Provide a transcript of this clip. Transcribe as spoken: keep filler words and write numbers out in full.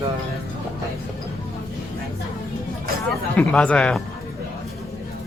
맞아요.